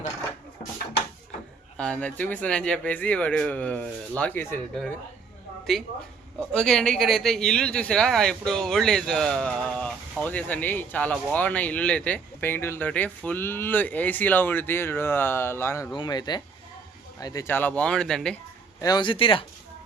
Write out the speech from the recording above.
చూపిస్తానని చెప్పేసి వాడు లాక్ చేసాడు డోర్. ఓకే అండి, ఇక్కడైతే ఇల్లులు చూసారా, ఇప్పుడు old age houses అండి, చాలా బాగున్నాయి ఇల్లులు అయితే. పెయింటులతోటి ఫుల్ ఏసీలో ఉంటుంది రూమ్ అయితే చాలా బాగుంటుందండి. ఏమో తీరా.